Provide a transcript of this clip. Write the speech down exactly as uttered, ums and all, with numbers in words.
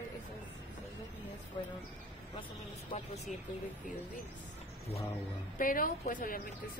Esas, esas venidas fueron más o menos cuatrocientos veintidós días. Wow, wow. Pero pues obviamente.